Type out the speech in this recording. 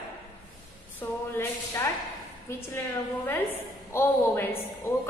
So let's start. Which vowels? O vowels. O.